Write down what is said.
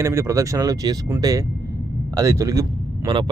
8 ప్రదక్షిణలు చేసుకుంటే అది తొలగి మన.